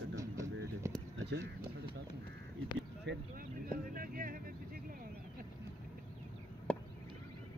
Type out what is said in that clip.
अच्छा। फिर।